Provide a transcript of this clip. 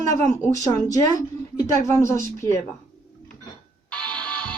Ona wam usiądzie i tak wam zaśpiewa.